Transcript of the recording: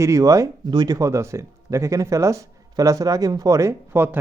3y দুইটি পদ আছে। দেখো এখানে প্লাসের আগে এবং পরে পদ।